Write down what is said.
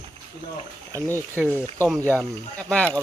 พี่น้อง อันนี้คือต้มยำแซ่บมาก.